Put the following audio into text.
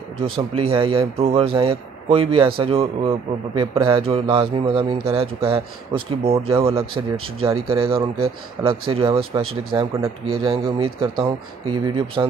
जो संपली है या इम्प्रूवर्स हैं या कोई भी ऐसा जो पेपर है जो लाजमी मज़ामीन का रह चुका है, उसकी बोर्ड जो है वो अलग से डेट शीट जारी करेगा और उनके अलग से जो है वो special exam conduct किए जाएंगे। उम्मीद करता हूँ कि ये वीडियो पसंद।